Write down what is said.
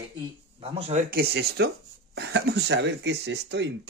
Y vamos a ver qué es esto. Vamos a ver qué es esto.